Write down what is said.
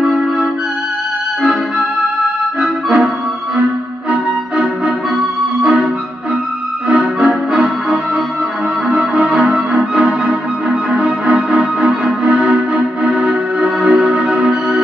(no speech)